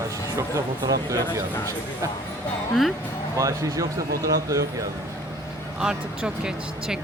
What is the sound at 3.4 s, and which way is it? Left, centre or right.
Speech, right.